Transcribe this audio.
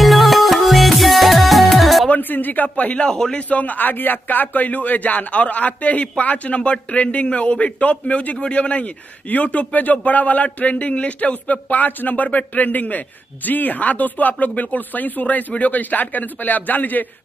पवन सिंह जी का पहला होली सॉन्ग आ गया का कैलू ए जान, और आते ही 5 नंबर ट्रेंडिंग में, वो भी top music video में नहीं, यूट्यूब पे जो बड़ा वाला ट्रेंडिंग लिस्ट है उस पे 5 नंबर पे ट्रेंडिंग में। जी हाँ दोस्तों, आप लोग बिल्कुल सही सुन रहे हैं। इस वीडियो को स्टार्ट करने से पहले आप जान लीजिए,